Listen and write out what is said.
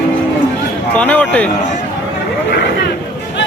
কনে ওঠে?